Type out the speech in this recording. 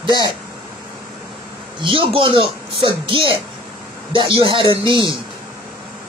That you're going to forget that you had a need.